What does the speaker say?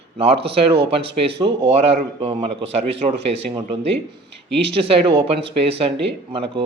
North side open space, ORR మనకు service road facing ఉంటుంది. East side open space అండి. మనకు.